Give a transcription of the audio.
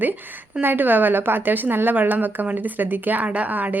നന്നായിട്ട് വേവല്ലോ. അപ്പോൾ അത്യാവശ്യം നല്ല വെള്ളം വെക്കാൻ വേണ്ടിയിട്ട് ശ്രദ്ധിക്കുക. അട.